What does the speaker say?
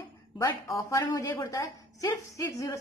But offer में मुझे कुर्ता सिर्फ 600।